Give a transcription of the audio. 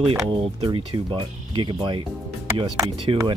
Really old 32 gigabyte USB 2, and